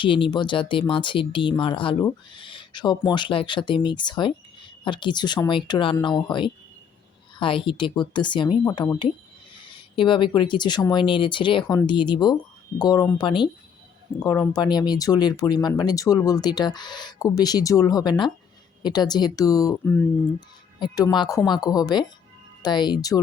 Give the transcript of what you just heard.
নিব যাতে মাছের ডিম আর আলু সব মশলা একসাথে মিক্স হয় আর কিছু সময় একটু রান্নাও হয়। হাই হিটে করতেছি আমি মোটামুটি। এভাবে করে কিছু সময় নেড়ে ছেড়ে এখন দিয়ে দিব গরম পানি। গরম পানি আমি ঝোলের পরিমাণ, মানে ঝোল বলতে এটা খুব বেশি ঝোল হবে না, এটা যেহেতু একটু মাখো মাখো হবে তাই ঝোল।